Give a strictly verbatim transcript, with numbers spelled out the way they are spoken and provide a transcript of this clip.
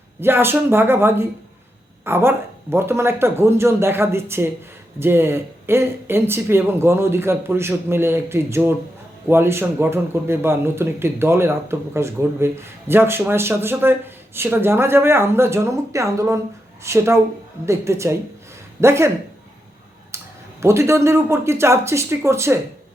যে আসন ভাগাভাগি। আবার বর্তমানে একটা গুঞ্জন দেখা দিচ্ছে যে এনসিপি এবং গণ অধিকার পরিষদ মিলে একটি জোট কোয়ালিশন গঠন করবে বা নতুন একটি দলের আত্মপ্রকাশ ঘটবে। যাক, সময়ের সাথে সাথে সেটা জানা যাবে। আমরা জনমুক্তি আন্দোলন সেটাও দেখতে চাই। দেখেন, প্রতিদ্বন্দ্বীর উপর কি চাপ সৃষ্টি করছে?